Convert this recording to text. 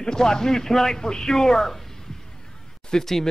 O'clock news tonight for sure. 15